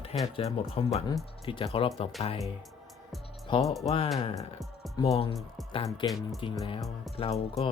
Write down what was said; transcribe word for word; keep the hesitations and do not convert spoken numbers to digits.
แทบจะหมดความหวังที่จะเข้ารอบต่อไป เพราะว่า มองตามเกมจริงๆแล้ว เราก็